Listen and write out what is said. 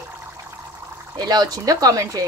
ఎలా వచ్చిందో కామెంట్ చేయండి.